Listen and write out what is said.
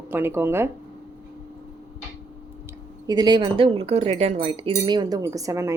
பண்ணிக்கோங்க. இதிலே வந்து உங்களுக்கு red and white. இதுவுமே வந்து உங்களுக்கு 7.